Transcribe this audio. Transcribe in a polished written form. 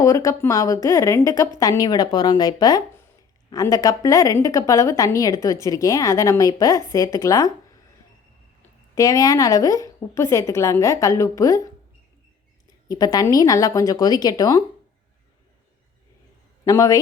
1 cup மாவுக்கு 2 cup தண்ணி விட போகிறோங்க. இப்போ அந்த கப்பில் 2 கப் அளவு தண்ணி எடுத்து வச்சுருக்கேன். அதை நம்ம இப்போ சேர்த்துக்கலாம். தேவையான அளவு உப்பு சேர்த்துக்கலாங்க, கல் உப்பு. இப்போ தண்ணி நல்லா கொஞ்சம் கொதிக்கட்டும். நம்ம.